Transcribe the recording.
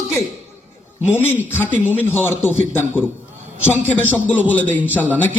মুমিন, খাঁটি মুমিন হওয়ার তৌফিক দান করুক। সংক্ষেপে সবগুলো বলে দেই ইনশাল্লাহ, নাকি?